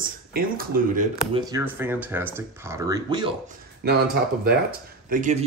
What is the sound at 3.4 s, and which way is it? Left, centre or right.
Speech, right.